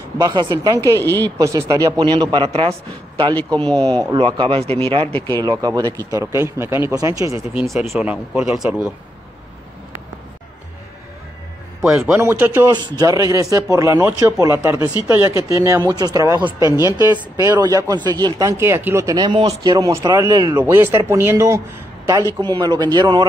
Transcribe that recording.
Bajas el tanque y pues estaría poniendo para atrás tal y como lo acabas de mirar, de que lo acabo de quitar, ¿ok? Mecánico Sánchez desde Phoenix, Arizona. Un cordial saludo. Pues bueno, muchachos, ya regresé por la noche, por la tardecita, ya que tenía muchos trabajos pendientes, pero ya conseguí el tanque, aquí lo tenemos. Quiero mostrarles, lo voy a estar poniendo tal y como me lo vendieron ahora.